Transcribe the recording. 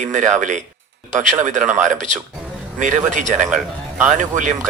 ഇന്ന് രാവിലെ ഭക്ഷണ വിതരണം ആരംഭിച്ചു. നിരവധി ജനങ്ങൾ ആനുകൂല്യം.